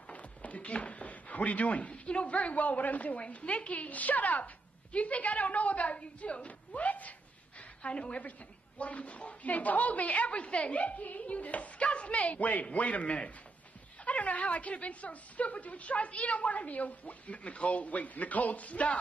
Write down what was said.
Nikki, what are you doing? You know very well what I'm doing. Nikki! Shut up! You think I don't know about you two? What? I know everything. What are you talking about? They told me everything. Nikki! You disgust me! Wait, wait a minute. I don't know how I could have been so stupid to trust either one of you. Nicole, wait. Nicole, stop!